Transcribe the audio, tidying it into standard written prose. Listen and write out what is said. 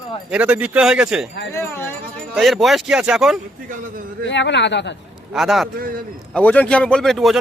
এটা তো বিক্রয় হয়ে গেছে। তাই এর বয়স কি আছে এখন? এখন আধা আছে। আধাত। আর ওজন কি হবে বলবেন একটু ওজন?